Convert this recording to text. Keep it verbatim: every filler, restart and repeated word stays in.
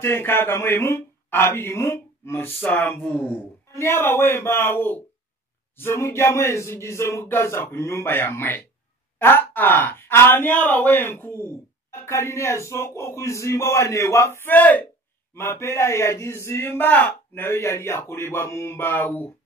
Nkaaga mu emu abiri mu musanvu. Ani abawa embaawo ze mujjamu enzigi ze muggaza ku nnyumba yammwe? Aa, ani abawa enku? Kalina yasooka okuzimba wano ewaffe, Mapeera ye yagizimba, nayo yali yakolebwa mu mbaawo.